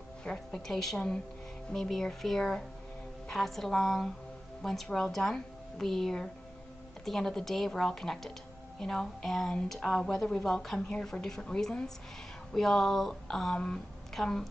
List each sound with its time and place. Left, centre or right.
0.2 s a woman's voice: centre